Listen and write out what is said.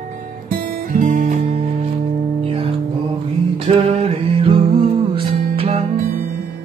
อยากบอกให้เธอได้รู้สักครั้ง